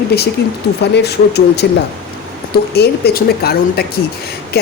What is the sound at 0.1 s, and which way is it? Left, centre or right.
Speech, left.